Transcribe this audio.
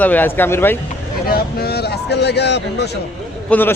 যাবে আজকে আমির ভাই? এটা আপনার আজকের লাগে 1500। 1500।